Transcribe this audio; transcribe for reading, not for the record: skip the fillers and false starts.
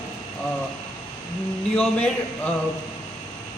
নিয়মের।